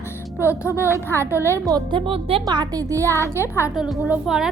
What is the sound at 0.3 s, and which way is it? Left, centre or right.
Music, centre.